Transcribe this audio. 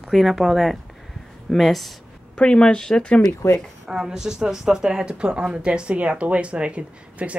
Clean up all that mess. Pretty much, that's going to be quick. It's just the stuff that I had to put on the desk to get out the way so that I could fix